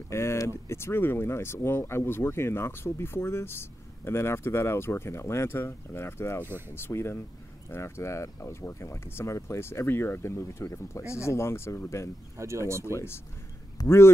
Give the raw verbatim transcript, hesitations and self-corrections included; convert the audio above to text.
And it's really, really nice. Well, I was working in Knoxville before this, and then after that I was working in Atlanta, and then after that I was working in Sweden, and after that I was working like in some other place. Every year I've been moving to a different place. This is the longest I've ever been in How'd you like Sweden? one place. Really,